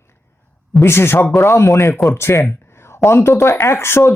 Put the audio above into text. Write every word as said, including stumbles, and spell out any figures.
বিশেষজ্ঞরাও মনে করছেন। অন্তত একশো।